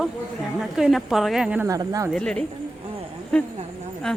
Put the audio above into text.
ഞങ്ങൾക്ക് പിന്നെ പുറകെ അങ്ങനെ നടന്നാൽ മതി അല്ലേടി?